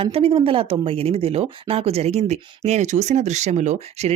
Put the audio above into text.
1998లో నాకు జరిగింది. నేను చూసిన దృశ్యములో.